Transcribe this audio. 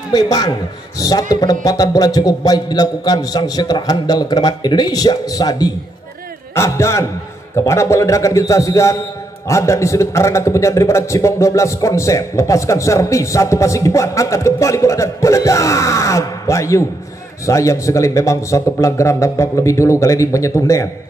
Memang satu penempatan bola cukup baik dilakukan sang setter handal kedepan Indonesia Sadi Ahdan. Kepada bola akan kita saksikan. Ada di sudut arena kepunyaan daripada Cibong 12 konsep. Lepaskan servis, satu passing dibuat, angkat kembali bola dan meledak Bayu. Sayang sekali memang satu pelanggaran nampak lebih dulu kali ini menyentuh net.